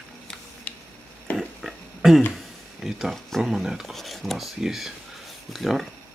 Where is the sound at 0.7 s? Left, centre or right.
Centre.